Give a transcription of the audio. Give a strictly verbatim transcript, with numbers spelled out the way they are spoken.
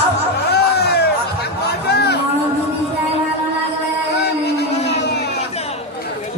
বড় জিনিসটাই ভালো লাগবে।